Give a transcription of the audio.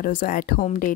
So at home.